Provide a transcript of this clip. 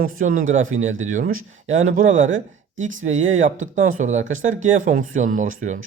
Fonksiyonunun grafiğini elde ediyormuş. Yani buraları x ve y yaptıktan sonra da arkadaşlar g fonksiyonunu oluşturuyormuş.